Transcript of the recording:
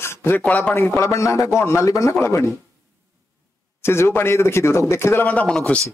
ସେ କଳା ପାଣି, କଳା ପାଣି ନାଁଟା କଣ? ନାଲି ପାଣି ନା କଳା ପାଣି? ସେ ଯୋଉ ପାଣି ଦେଖିଥିବ, ତାକୁ ଦେଖିଦେଲା ମାନେ ତା ମନ ଖୁସି।